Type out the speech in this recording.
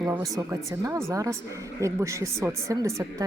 Була висока ціна, зараз якби 675.